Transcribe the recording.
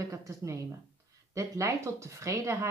Te nemen. Dit leidt tot tevredenheid.